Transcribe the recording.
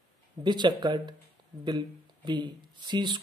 which occurred will be C.